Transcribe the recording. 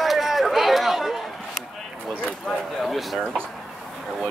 Was it nerves? Or what?